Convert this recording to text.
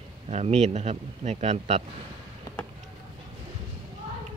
มีดนะครับในการตัด